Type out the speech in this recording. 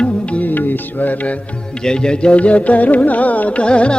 Jaya Jaya Karunakara.